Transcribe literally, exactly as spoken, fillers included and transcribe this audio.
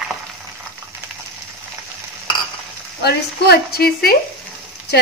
और इसको अच्छे से।